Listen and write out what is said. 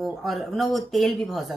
और ना वो तेल भी बहुत ज़्यादा।